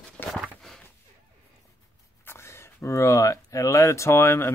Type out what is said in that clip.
Right, at a later time, I'm